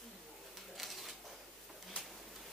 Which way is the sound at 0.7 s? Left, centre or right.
Centre.